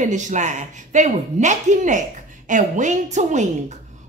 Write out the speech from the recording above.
Finish line. They were neck and neck and wing to wing.